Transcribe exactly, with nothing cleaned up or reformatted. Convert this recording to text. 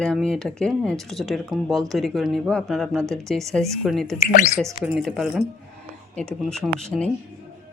আমি এটাকে ছোটো ছোটো এরকম বল তৈরি করে নিব। আপনারা আপনাদের যেই সাইজ করে নিতে চান ওই সাইজ করে নিতে পারবেন, এতে কোনো সমস্যা নেই।